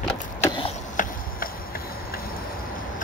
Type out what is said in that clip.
(no speech)